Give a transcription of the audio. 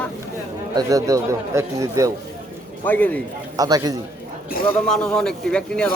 আচ্ছা দেও দেও, 1 কেজি দেও। কয় কেজি? আধা কেজি। ওরা তো মানুষ অনেক, ব্যক্তি নিয়ে।